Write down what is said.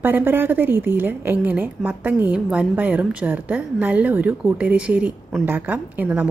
പരമ്പരാഗത രീതിയിൽ എങ്ങനെ മത്തങ്ങയും വൻപയറും ചേർത്ത് നല്ലൊരു കൂട്ടെരിശ്ശേരി ഉണ്ടാക്കാം എന്ന് നമുക്ക്.